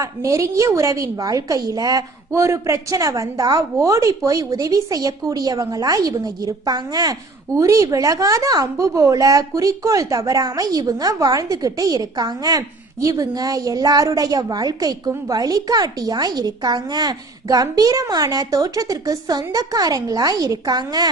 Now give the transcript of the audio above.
நெருங்கிய உறவின் வாழ்க்கையில ஒரு பிரச்சனை வந்தா ஓடி போய் உதவி செய்யக்கூடியவங்களா இவங்க இருப்பாங்க. உரி விலகாத அம்பு போல குறிக்கோள் தவறாம இவங்க வாழ்ந்துகிட்டு இருக்காங்க. இவங்க எல்லாருடைய வாழ்க்கைக்கும் வழிகாட்டியா இருக்காங்க. கம்பீரமான தோற்றத்திற்கு சொந்தக்காரங்களா இருக்காங்க.